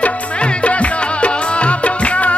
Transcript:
मैं गदा आपका।